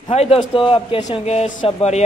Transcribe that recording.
हाय दोस्तों, आप कैसे होंगे? सब बढ़िया।